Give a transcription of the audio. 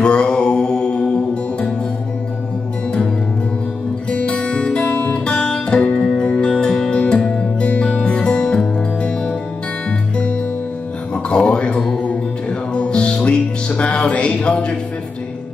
Road. The McCoy Hotel sleeps about 850.